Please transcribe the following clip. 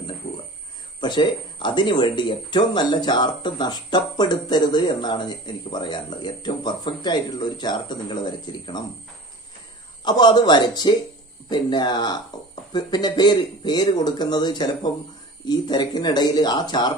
തന്നെ പോവുക. പക്ഷേ അതിനുവേണ്ടി ഏറ്റവും നല്ല ചാർട്ട് നഷ്ടപ്പെടുത്തരുത് എന്നാണ് എനിക്ക് പറയാനുള്ളത്. ഏറ്റവും പെർഫെക്റ്റ് ആയിട്ടുള്ള ഒരു ചാർട്ട് നിങ്ങൾ വരച്ചിരിക്കണം. അപ്പോൾ അത് വരച്ച് പിന്നെ പേര് കൊടുക്കുന്നത് ചിലപ്പം ഈ തിരക്കിനിടയിൽ ആ ചാർട്ട്.